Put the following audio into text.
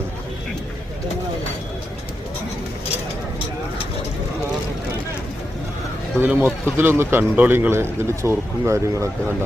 ഇതിൽ മൊത്തത്തിലൊന്ന് കണ്ടോളി നിങ്ങൾ, ഇതിന്റെ ചൊറുക്കും കാര്യങ്ങളൊക്കെ കണ്ട.